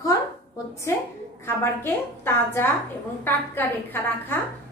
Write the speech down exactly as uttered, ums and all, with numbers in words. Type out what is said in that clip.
হচ্ছে খাবারকে তাজা এবং টাটকা রেখা রাখা।